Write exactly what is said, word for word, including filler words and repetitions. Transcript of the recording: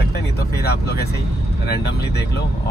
सकते हैं, नहीं तो फिर आप लोग ऐसे ही रैंडमली देख लो।